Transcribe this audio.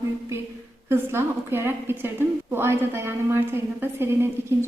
Büyük bir hızla okuyarak bitirdim. Bu ayda da, yani Mart ayında da serinin ikinci